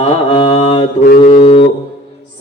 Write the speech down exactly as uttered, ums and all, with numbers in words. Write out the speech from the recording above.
ธุ.